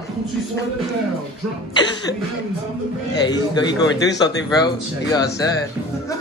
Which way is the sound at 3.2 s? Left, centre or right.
Centre.